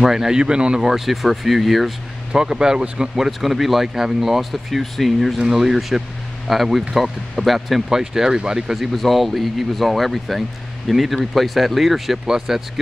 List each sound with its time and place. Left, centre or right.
0.0 s speech: centre
2.3 s speech: centre
3.3 s speech: centre
8.7 s speech: centre